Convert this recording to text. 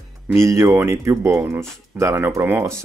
milioni più bonus dalla neopromossa.